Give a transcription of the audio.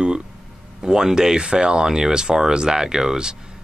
one day fail on you as far as that goes.